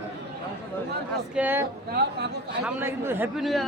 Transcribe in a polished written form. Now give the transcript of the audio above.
আজকে সামনে কিন্তু happy new year.